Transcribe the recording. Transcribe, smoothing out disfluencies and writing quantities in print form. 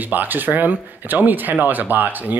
Boxes for him. It's only $10 a box, and you